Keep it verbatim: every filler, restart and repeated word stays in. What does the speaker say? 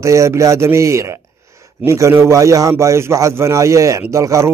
Ee Bilaadamiir, ninkanoo waayahanba ay isku xadfanaayeen dalka.